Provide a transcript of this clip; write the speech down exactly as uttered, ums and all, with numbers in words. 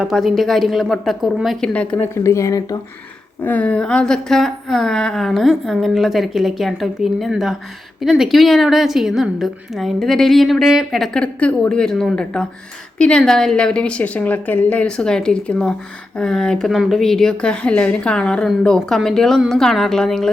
അപ്പോൾ അതിന്റെ കാര്യങ്ങൾ, മുട്ടക്കുറുമയൊക്കെ ഉണ്ടാക്കുന്നൊക്കെ ഉണ്ട് ഞാൻ കേട്ടോ. അതൊക്കെ ആണ്, അങ്ങനെയുള്ള തിരക്കിലൊക്കെയാണ് കേട്ടോ. പിന്നെന്താ, പിന്നെ എന്തൊക്കെയോ ഞാനവിടെ ചെയ്യുന്നുണ്ട്. അതിന്റെ ഇടയിൽ ഞാനിവിടെ ഇടയ്ക്കിടയ്ക്ക് ഓടി വരുന്നുണ്ട് കേട്ടോ. പിന്നെ എന്താണ് എല്ലാവരും വിശേഷങ്ങളൊക്കെ? എല്ലാവരും സുഖമായിട്ടിരിക്കുന്നോ? ഇപ്പം നമ്മുടെ വീഡിയോ ഒക്കെ എല്ലാവരും കാണാറുണ്ടോ? കമൻറ്റുകളൊന്നും കാണാറില്ല നിങ്ങൾ.